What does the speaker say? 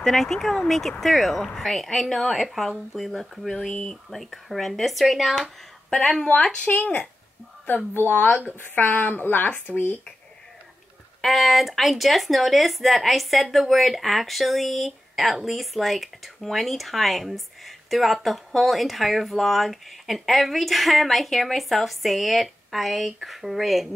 Then I think I will make it through. All right, I know I probably look really like horrendous right now, but I'm watching the vlog from last week, and I just noticed that I said the word actually at least like 20 times throughout the whole entire vlog, and every time I hear myself say it, I cringe.